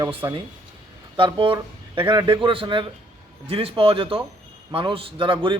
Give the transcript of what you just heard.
ব্যবস্থা নিই। তারপর এখানে ডেকোরেশনের জিনিস পাওয়া যেত, মানুষ যারা গরিব।